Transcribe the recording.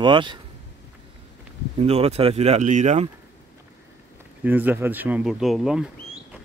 Var. İndi ora tərəf irəliləyirəm. Birinci dəfədir ki, mən burada oluram.